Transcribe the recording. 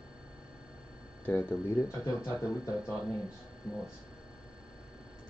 Did I delete it? I delete the names from the list.